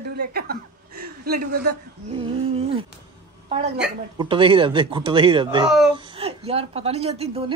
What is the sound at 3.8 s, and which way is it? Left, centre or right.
A woman's voice, centre.